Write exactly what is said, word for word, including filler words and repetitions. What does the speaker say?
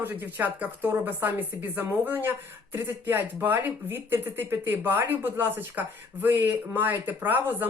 Вже, дівчатка, хто робить самі собі замовлення, тридцять п'ять балів, від тридцяти п'яти балів, будь ласочка, ви маєте право.